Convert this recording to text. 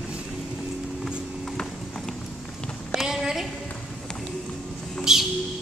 And ready?